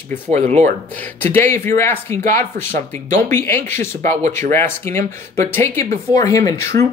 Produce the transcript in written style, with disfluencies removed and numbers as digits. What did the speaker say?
Before the Lord. Today, if you're asking God for something, don't be anxious about what you're asking Him, but take it before Him in true